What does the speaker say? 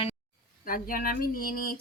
তার জন্য আমি নিয়ে নিয়েছি।